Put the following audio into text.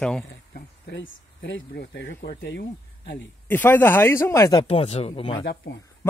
Então. É, então, três brotos. Eu já cortei um ali. E faz da raiz ou mais da ponta, seu Mário? Mais da ponta.